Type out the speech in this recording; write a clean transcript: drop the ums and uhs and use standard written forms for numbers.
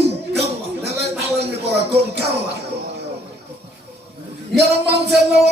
Kan la? Da lay tàllal micro, kon kan la? Nga ne Maam Seet la.